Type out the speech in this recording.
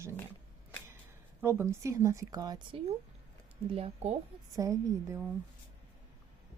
Робимо сигніфікацію, для кого це відео.